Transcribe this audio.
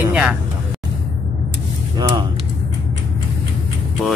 Niya. Yan.